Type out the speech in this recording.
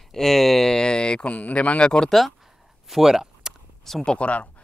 De manga corta fuera. Es un poco raro.